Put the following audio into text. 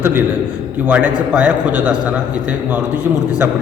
लिहिलं की वाड्याचं पाया खोदत असताना इथे मारुतीची मूर्ती सापडली.